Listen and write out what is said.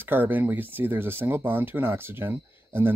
Carbon, we can see there's a single bond to an oxygen, and then